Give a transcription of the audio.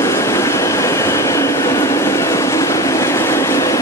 (no speech)